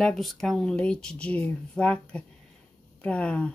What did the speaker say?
Lá buscar um leite de vaca para